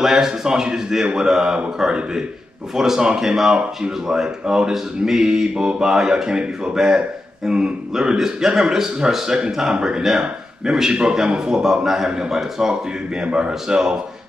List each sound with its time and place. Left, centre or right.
0.0 s a man's voice: centre